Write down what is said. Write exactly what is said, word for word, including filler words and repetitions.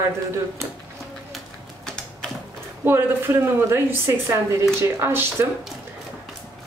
Bardağı döktüm. Bu arada fırınımı da yüz seksen derece açtım.